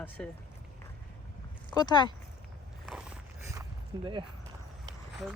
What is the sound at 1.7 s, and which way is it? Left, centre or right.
Speech, centre.